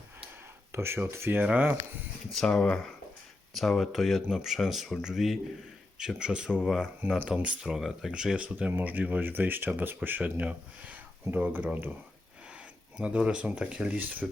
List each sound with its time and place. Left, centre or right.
0.7 s speech: right
2.3 s speech: centre
7.0 s speech: right
7.4 s speech: centre
13.0 s speech: centre